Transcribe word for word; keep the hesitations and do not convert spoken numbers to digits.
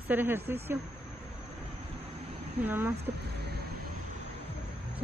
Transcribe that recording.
Hacer ejercicio. Nada más que.